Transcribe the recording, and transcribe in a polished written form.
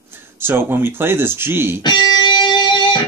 So when we play this G,